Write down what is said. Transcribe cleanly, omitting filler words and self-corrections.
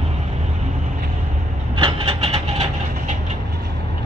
(no speech)